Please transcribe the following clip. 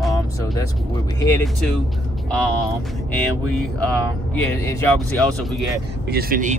So that's where we headed to. And we, yeah, as y'all can see, also we just finished eating.